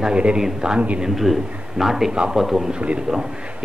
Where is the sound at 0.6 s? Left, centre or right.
Right.